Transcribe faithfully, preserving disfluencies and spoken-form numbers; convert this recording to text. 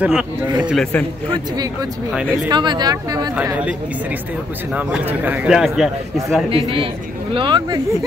Congratulation. कुछ भी कुछ भी, इसका मजाक में मत। फाइनली इस रिश्ते को कुछ नाम मिल चुका है। क्या क्या इस नहीं नहीं व्लॉग में।